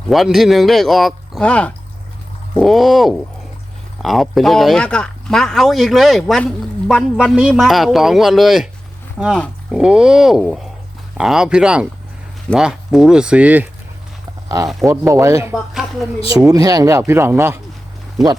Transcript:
วันที่ 1 เลขออก โอ้ เอาเป็น ต่อ จังได มาก็มาเอาอีกเลย วันนี้มาเอา ต่องวดเลย โอ้ เอาพี่น้องเนาะ ปู่ฤาษีอดบ่ไหว บักคักแล้วนี่ ศูนย์แฮงแล้วพี่น้องเนาะ งวด